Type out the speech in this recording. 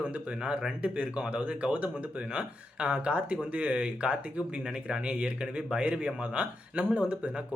வந்து பார்த்தீங்கன்னா 2 பேருக்கும், அதாவது கௌதம் வந்து பார்த்தீங்கன்னா, கார்த்திக் இப்படி நினைக்கிறானே, ஏற்கனவே பைரவி அம்மா தான் நம்மள வந்து பார்த்தீங்கன்னா.